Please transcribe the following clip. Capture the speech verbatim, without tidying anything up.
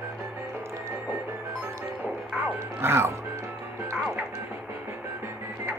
Ow.